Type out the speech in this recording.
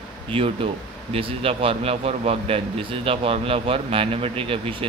U2. This is the formula for work done. This is the formula for manometric efficiency.